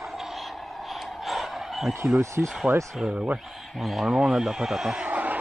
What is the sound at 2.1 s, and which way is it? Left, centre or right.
Speech, right.